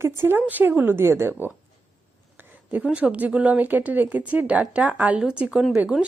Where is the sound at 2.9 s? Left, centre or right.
Right.